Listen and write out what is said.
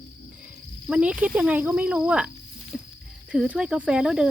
วันนี้คิดยังไงก็ไม่รู้อะ ถือถ้วยกาแฟแล้วเดิน